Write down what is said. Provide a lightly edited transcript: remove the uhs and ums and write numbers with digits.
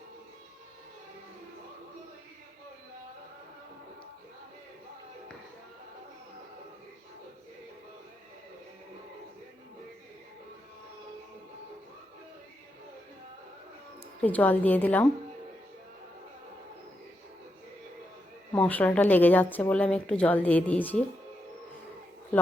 একটু জল দিয়ে দিলাম। মশলাটা লেগে যাচ্ছে বলে আমি একটু জল দিয়ে দিয়েছি।